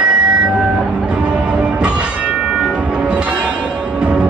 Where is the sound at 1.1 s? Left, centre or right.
Right.